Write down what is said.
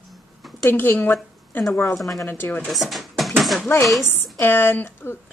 Thinking, what in the world am I going to do with this piece of lace? And